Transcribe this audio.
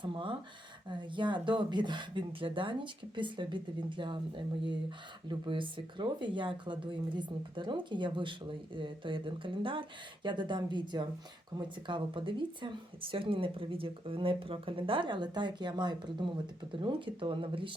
Сама. Я до обіду він для Данічки, після обіду він для моєї любої свекрові. Я кладу їм різні подарунки, я вишила той один календар. Я додам відео, кому цікаво, подивіться. Сьогодні не про відео, не про календар, але так як я маю придумувати подарунки, то новорічні.